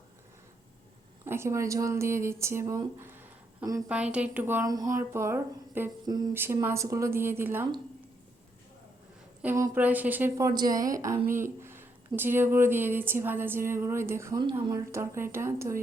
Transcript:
একেবারে ঝোল দিয়ে দিচ্ছি এবং আমি পানিটা একটু গরম হওয়ার পর সে মাছগুলো দিয়ে দিলাম। এবং প্রায় শেষের পর্যায়ে আমি জিরে গুঁড়ো দিয়ে দিচ্ছি, ভাজা জিরে গুঁড়ো। দেখুন আমার তরকারিটা তৈরি।